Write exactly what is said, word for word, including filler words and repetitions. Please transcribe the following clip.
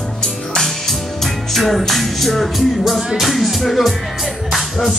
Cherokee, Cherokee, rest in peace, nigga. That's